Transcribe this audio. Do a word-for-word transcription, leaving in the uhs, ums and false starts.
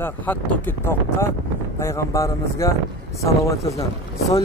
Hattoki toqqa payg'ambarimizga salovat yozgan.